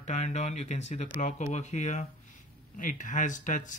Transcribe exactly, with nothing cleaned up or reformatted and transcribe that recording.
Turned on. You can see the clock over here. It has touch.